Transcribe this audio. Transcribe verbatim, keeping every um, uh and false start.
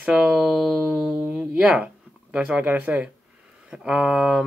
So, yeah, that's all I gotta say. Um...